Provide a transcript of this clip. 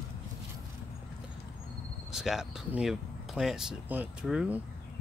It's got plenty of plants that went through.